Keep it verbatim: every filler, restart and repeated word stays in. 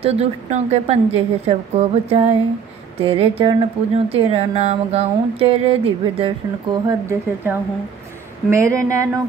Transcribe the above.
तो दुष्टों के पंजे से सबको बचाए। तेरे चरण पूजूं, तेरा नाम गाऊं, तेरे दिव्य दर्शन को हृदय से चाहूं। मेरे नैनों।